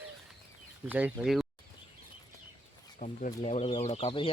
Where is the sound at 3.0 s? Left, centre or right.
Left.